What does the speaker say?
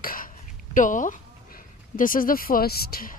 Tour. This is the first.